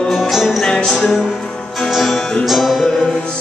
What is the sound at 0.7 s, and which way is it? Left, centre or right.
Music, centre.